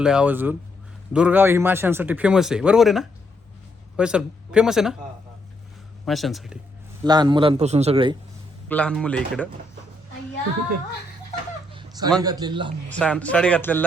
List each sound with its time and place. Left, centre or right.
0.0 s speech: centre
6.1 s speech: centre
7.0 s a man's voice: centre
8.7 s speech: centre
11.7 s a sound: centre
12.2 s a man's voice: centre
12.9 s speech: centre